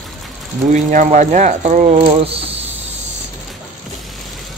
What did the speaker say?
Buinya banyak terus.